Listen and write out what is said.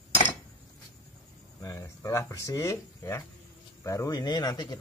Nah, setelah bersih ya, baru ini nanti kita